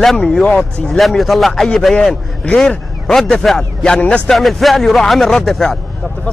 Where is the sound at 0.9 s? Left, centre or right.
Centre.